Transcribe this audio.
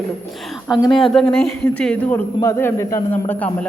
അങ്ങനെ അതങ്ങനെ ചെയ്ത് കൊടുക്കുമ്പോൾ അത് കണ്ടിട്ടാണ് നമ്മുടെ കമല.